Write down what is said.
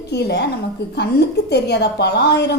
கீழே நமக்கு கண்ணுக்கு தெரியாத பல ஆயிரம்.